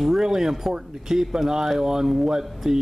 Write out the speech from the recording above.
Really important to keep an eye on what the